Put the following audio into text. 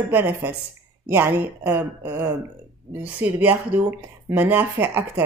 Benefits، يعني بيصير بياخذوا منافع أكثر.